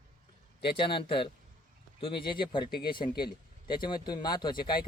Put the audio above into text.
त्याच्यानंतर तुम्ही जे जे फर्टिगेशन केले त्याच्यामध्ये तुम्ही महत्त्वाचे काय?